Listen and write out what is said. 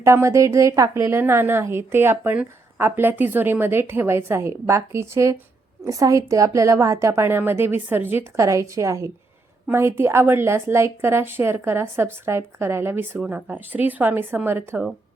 घटामध्ये जे टाकलेलं नाणं आहे ते आपण आपल्या तिजोरीमध्ये ठेवायचं आहे. बाकीचे साहित्य आपल्याला वाहत्या पाण्यामध्ये विसर्जित करायचे आहे. माहिती आवडल्यास लाईक करा, शेअर करा, सबस्क्राईब करायला विसरू नका. श्री स्वामी समर्थ.